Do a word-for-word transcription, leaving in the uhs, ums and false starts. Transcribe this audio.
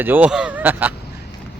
જુઓ.